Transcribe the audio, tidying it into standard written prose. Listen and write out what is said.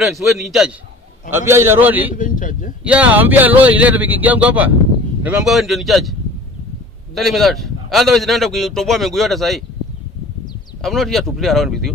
Friends, wewe ni in charge. Ambia ile lori. In charge, eh? Yeah, ambia lori ilete pikipiki yangu hapa. Nimeambia wewe ndio in charge. Tell me that. Otherwise naenda kuitoboa miguu yote sasa hii. I'm not here to play around with you.